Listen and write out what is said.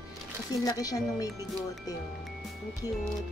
Kasi laki siya nung may bigote, oh. Ang cute.